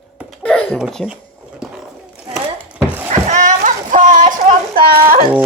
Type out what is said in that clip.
Dur bakayım. Aa, montaj, montaj.